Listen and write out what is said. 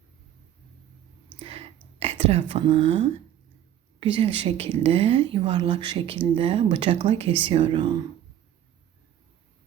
Etrafını güzel şekilde, yuvarlak şekilde bıçakla kesiyorum.